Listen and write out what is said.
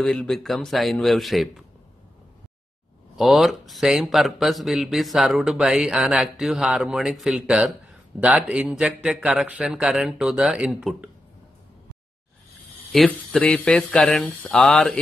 Will become sine wave shape. Or same purpose will be served by an active harmonic filter that inject a correction current to the input. If three-phase currents are